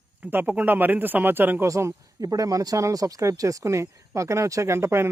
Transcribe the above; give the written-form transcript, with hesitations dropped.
తప్పకుండా మరింత సమాచారం కోసం ఇప్పుడే మన ఛానల్ సబ్స్క్రైబ్ చేసుకుని పక్కనే వచ్చే గంట పైన.